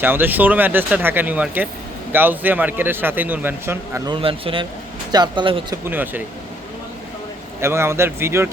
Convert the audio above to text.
আমাদের শোরুম অ্যাড্রেসটা Dhaka new market, Gausia মার্কেটের সাথেই নূর ম্যানশন, আর নূর ম্যানশনের চারতলায় হচ্ছে পূর্ণিমা শাড়ি। এবং আমাদের ভিডিওর